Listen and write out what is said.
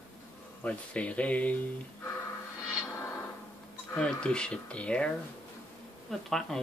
On va le serrer. Un touche terre. On va faire un.